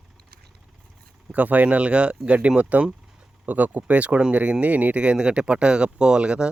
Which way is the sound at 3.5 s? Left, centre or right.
Right.